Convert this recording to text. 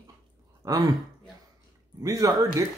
Yeah. These are addictive.